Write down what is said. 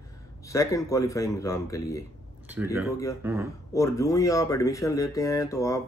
Second qualifying exam के लिए। ठीक हो गया। और जो ही आप एडमिशन लेते हैं तो आप।